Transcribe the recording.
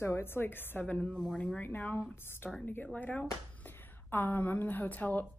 So it's like 7 in the morning right now. It's starting to get light out. I'm in the hotel.